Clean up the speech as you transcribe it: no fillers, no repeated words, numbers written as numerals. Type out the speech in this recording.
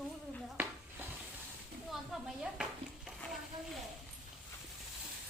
รู้ลืมแล้ว นอนทำไมเยอะ นอนก็เหนื่อย